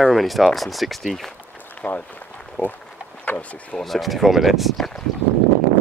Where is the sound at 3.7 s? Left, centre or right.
Centre.